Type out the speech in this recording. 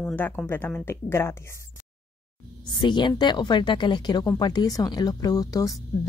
Completamente gratis. Siguiente oferta que les quiero compartir son en los productos.